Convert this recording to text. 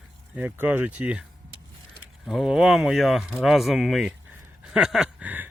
Як кажуть, і голова моя, разом ми.